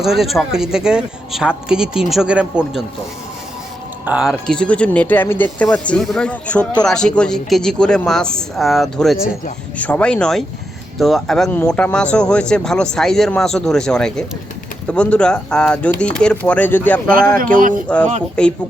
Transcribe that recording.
হয়েছে 6 কেজি থেকে 7 কেজি 300 গ্রাম পর্যন্ত। আর কিছু কিছু নেটে আমি দেখতে পাচ্ছি 70-80 কেজি করে মাছ ধরেছে, সবাই নয় তো। এবং মোটা মাছও হয়েছে, ভালো সাইজের মাছও ধরেছে অনেকে। তো বন্ধুরা, যদি এরপরে যদি আপনারা কেউ এই পুকুর।